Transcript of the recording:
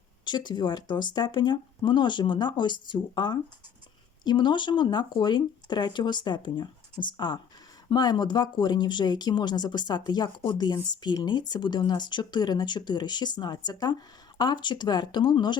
Четвертого степеня, множимо на ось цю а і множимо на корінь третього степеня з а. Маємо два корені вже, які можна записати як один спільний. Це буде у нас 4 на 4 – 16, а в четвертому множиться.